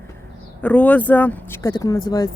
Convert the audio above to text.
Роза, чекайте, як вона називається?